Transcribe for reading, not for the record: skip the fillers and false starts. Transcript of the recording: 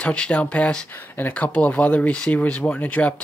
touchdown pass, and a couple of other receivers wanting to drop